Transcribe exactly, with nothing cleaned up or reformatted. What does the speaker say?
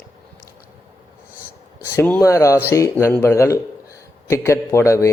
சிம்ம ராசி நண்பர்கள் டிக்கெட் போட வேண்டும்.